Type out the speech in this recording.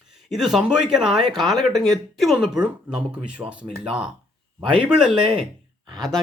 ഇത് സംഭവിക്കാനായ കാലഘട്ടം എത്തി വന്നപ്പോഴും നമുക്ക് വിശ്വാസമില്ല. ബൈബിളല്ലേ.